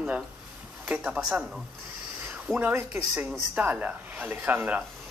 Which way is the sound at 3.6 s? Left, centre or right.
Right.